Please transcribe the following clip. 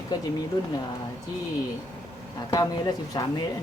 ก็จะมีรุ่นที่9 เมตรและ 13 เมตร